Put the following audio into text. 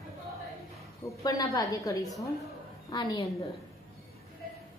ઉપરના ભાગે કરીશું આની અંદર.